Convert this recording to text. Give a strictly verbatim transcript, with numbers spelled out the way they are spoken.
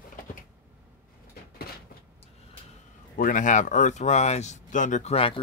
We're gonna have Earthrise, Thundercracker.